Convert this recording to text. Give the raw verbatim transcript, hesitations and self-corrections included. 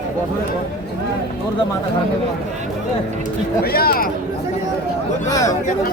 তোর মাথা খারাপ।